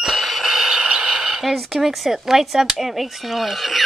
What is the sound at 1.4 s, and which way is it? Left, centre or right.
A woman's voice, centre.